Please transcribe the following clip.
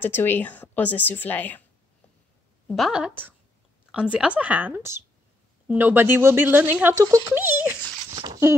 Ratatouille or the souffle. But, on the other hand, nobody will be learning how to cook me.